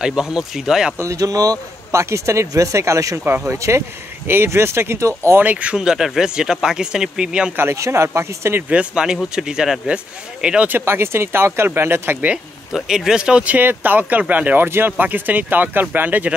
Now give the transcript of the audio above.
আমি মোহাম্মদ হৃদয়, আপনাদের জন্য পাকিস্তানি ড্রেসের কালেকশন করা হয়েছে। এই ড্রেসটা কিন্তু অনেক সুন্দর একটা ড্রেস, যেটা পাকিস্তানি প্রিমিয়াম কালেকশন। আর পাকিস্তানি ড্রেস মানে হচ্ছে ডিজাইনার ড্রেস। এটা হচ্ছে পাকিস্তানি তাওয়াক্কাল ব্র্যান্ডের থাকবে। তো এই ড্রেসটা হচ্ছে তাওয়াক্কাল ব্র্যান্ডের, অরিজিনাল পাকিস্তানি তাওয়াক্কাল ব্র্যান্ডের, যেটা।